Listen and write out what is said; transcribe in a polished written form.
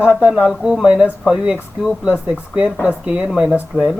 ಘಾತ 4 minus 5 x cube plus x square plus kn minus 12.